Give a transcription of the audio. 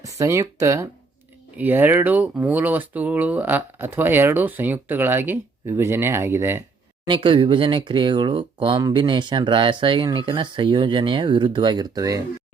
ಸಂಯುಕ್ತ ಎರಡು ಮೂಲ ವಸ್ತುಗಳು ಅಥವಾ ಎರಡು ಸಂಯುಕ್ತಗಳಾಗಿ ವಿಭಜನೆ ಆಗಿದೆ. ರಾಸಾಯನಿಕ ವಿಭಜನೆ ಕ್ರಿಯೆಗಳು ಕಾಂಬಿನೇಷನ್ ರಾಸಾಯನಿಕ ಸಂಯೋಜನೆಯ ವಿರುದ್ಧವಾಗಿರ್ತವೆ.